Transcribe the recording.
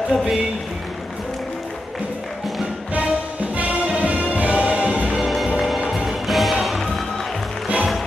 To be you.